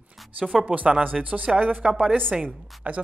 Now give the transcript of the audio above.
Se eu for postar nas redes sociais, vai ficar aparecendo. Aí você vai